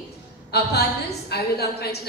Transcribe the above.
Our partners, Ario Lanka.